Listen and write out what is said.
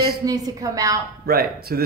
This needs to come out. Right. So this.